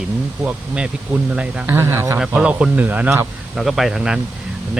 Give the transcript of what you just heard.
นพวกแม่พิกุลอะไรตาม ครับ เพราะเราคนเหนือเนาะ ครับ เราก็ไปทางนั้น